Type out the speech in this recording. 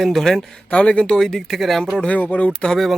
ধরেন তাহলে কিন্তু ওই দিক থেকে র্যাম্প রোড হয়ে ওপরে উঠতে হবে এবং